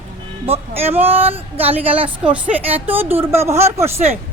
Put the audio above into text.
এমন গালিগালাজ করছে, এত দুর্ব্যবহার করছে।